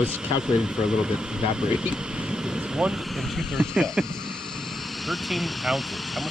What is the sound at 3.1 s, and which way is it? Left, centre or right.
Speech, centre.